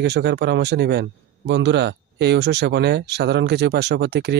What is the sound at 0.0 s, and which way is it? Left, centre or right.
A man's voice, right.